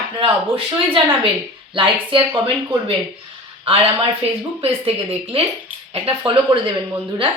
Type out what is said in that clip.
আপনারা অবশ্যই জানাবেন, like share comment করবেন। আর আমার ফেসবুক পেজ থেকে দেখলে একটা ফলো করে দেবেন বন্ধুরা।